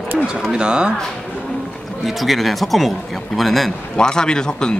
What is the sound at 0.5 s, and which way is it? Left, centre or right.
Speech, centre.